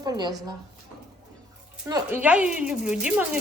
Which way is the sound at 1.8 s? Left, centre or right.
Centre.